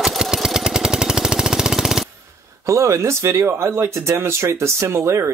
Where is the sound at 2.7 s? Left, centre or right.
Right.